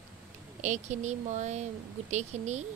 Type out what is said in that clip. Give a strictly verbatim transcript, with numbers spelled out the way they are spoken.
এইখিনি মই গোটেইখিনি।